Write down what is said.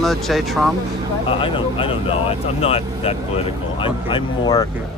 J. Trump? I don't know. I'm not that political. I'm more.